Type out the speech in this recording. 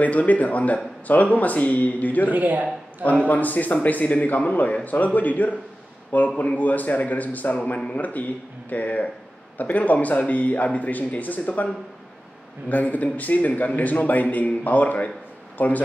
Little bit nggak on that? Soalnya gue masih jujur Jadi kayak on sistem precedent di common law ya. Soalnya gue jujur, walaupun gue secara garis besar lumayan mengerti, kayak, tapi kan kalau misalnya di arbitration cases itu kan nggak ngikutin precedent kan, there's no binding power, right? Kalau misalnya